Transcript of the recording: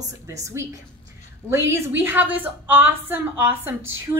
This week. Ladies, we have this awesome, awesome tunic.